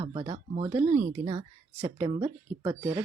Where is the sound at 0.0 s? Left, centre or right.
Centre.